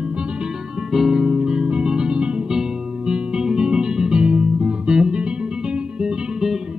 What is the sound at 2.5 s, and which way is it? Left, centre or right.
Music, centre.